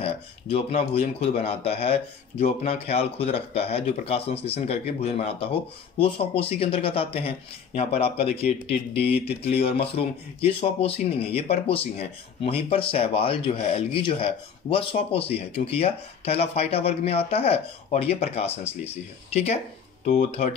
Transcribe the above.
है, जो अपना भोजन खुद बनाता है, जो अपना ख्याल खुद रखता है, जो प्रकाश संश्लेषण करके भोजन बनाता हो, वो स्वपोषी के अंतर्गत आते हैं। यहाँ पर आपका देखिए टिड्डी, तितली और मशरूम, ये स्वपोषी नहीं है, ये परपोषी हैं। वहीं पर शैवाल जो है, एल्गी जो है, वह स्वपोषी है, क्योंकि यह थैलोफाइटा वर्ग में आता है और ये प्रकाश संश्लेषी है। ठीक है, तो 30।